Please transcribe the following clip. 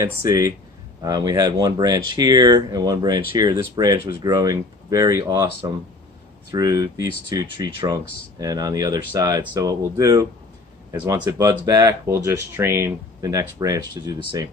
See, we had one branch here and one branch here. This branch was growing very awesome through these two tree trunks and on the other side. So what we'll do is once it buds back, we'll just train the next branch to do the same.